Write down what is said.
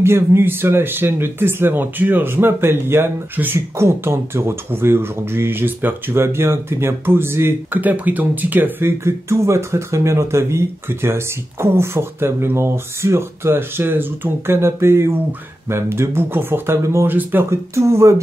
Bienvenue sur la chaîne de Teslaventure, je m'appelle Yann, je suis content de te retrouver aujourd'hui, j'espère que tu vas bien, que tu es bien posé, que tu as pris ton petit café, que tout va très très bien dans ta vie, que tu es assis confortablement sur ta chaise ou ton canapé ou même debout confortablement, j'espère que tout va bien.